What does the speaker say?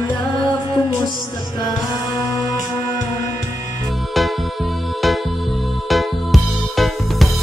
Love, kumusta ka?